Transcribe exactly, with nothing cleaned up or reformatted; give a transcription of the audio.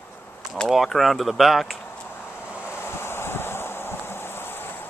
I'll walk around to the back.